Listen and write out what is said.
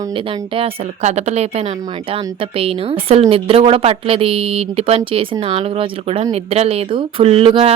ఉండేదంటే అసలు కదపలేపాను అనమాట, అంత పెయిన్. అసలు నిద్ర కూడా పట్టలేదు. ఈ ఇంటి పని చేసిన 4 రోజులు కూడా నిద్ర లేదు. ఫుల్ గా.